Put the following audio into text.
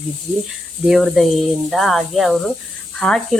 ದೇವ್ರ ದಯೆಯಿಂದ. ಹಾಗೆ ಅವರು ಹಾಕಿರೋ.